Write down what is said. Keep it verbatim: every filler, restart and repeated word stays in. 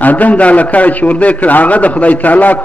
ادم دا لکړه چې ورده کړه، هغه د خدای تعالی.